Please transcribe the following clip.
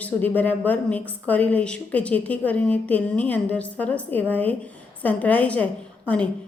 સુધી બરાબર મિક્સ કરી લઈશું કે જેથી કરીને તેલની અંદર સરસ એવા એ સંતળાઈ જાય અને.